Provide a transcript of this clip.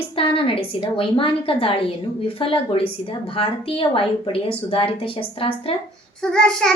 ಪಾಕಿಸ್ತಾನ ನಡೆಸಿದ ವೈಮಾನಿಕ ದಾಳಿಯನ್ನು ವಿಫಲಗೊಳಿಸಿದ ಭಾರತೀಯ ವಾಯುಪಡೆಯ ಸುಧಾರಿತ ಶಸ್ತ್ರಾಸ್ತ್ರ? ಸುದರ್ಶನ.